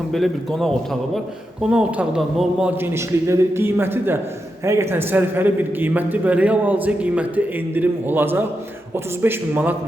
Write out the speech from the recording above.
Belə bir qonaq otağı var. Qonaq otağı da normal genişlikdədir. Qiyməti də həqiqətən sərfəli bir qiymətdir və real alıcıya qiymətli endirim olacaq. 35 min manat.